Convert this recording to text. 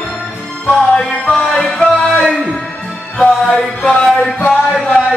Bye bye bye. Bye bye bye bye.